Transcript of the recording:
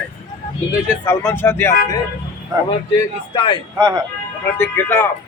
কিন্তু এই যে সালমান শাহ যে আছে, ওনার যে স্টাইল, হ্যাঁ হ্যাঁ ওনার যে গেটআপ।